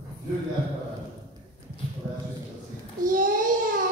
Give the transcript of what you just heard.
Jöjj el, karácsony! A versenynek a címe. Jöjj.